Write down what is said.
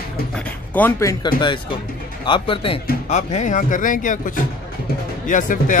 कौन पेंट करता है इसको? आप करते हैं? आप हैं यहाँ कर रहे हैं क्या कुछ, या सिर्फ तैयार?